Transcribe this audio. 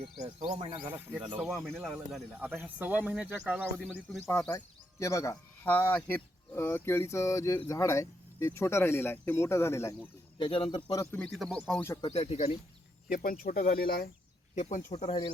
एक सव्वा महिना झाला समजा लावून. एक सव्वा महिने लागला झालेला आहे. आता ह्या सव्वा महिन्याच्या कालावधीमध्ये तुम्ही पाहताय की बघा, हे केळीचं जे झाड आहे ते छोटं राहिलेलं आहे, हे मोठं झालेलं आहे. मोठं झालं. त्याच्यानंतर परत तुम्ही तिथं पाहू शकता त्या ठिकाणी हे पण छोटं झालेलं आहे, हे पण छोटं राहिलेलं.